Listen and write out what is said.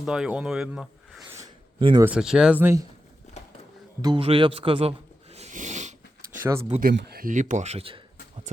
Воно видно. Він височезний. Дуже, я б сказав. Зараз будемо ліпашить.